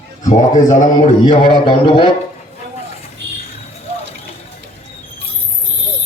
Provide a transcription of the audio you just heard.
সবাকে জানাং মোর হিয়া ভরা দণ্ডবোধ।